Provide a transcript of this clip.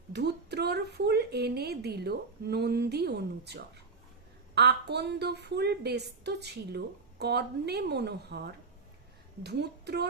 ধূত্রর ফুল এনে দিল নন্দী অনুচর। আকন্দ ফুল ব্যস্ত ছিল কর্ণে মনোহর, ধূত্রর।